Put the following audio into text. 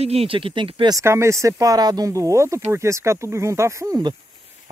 Seguinte, aqui tem que pescar meio separado um do outro, porque se ficar tudo junto afunda.